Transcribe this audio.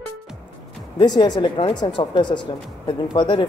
This year's electronics and software system has been further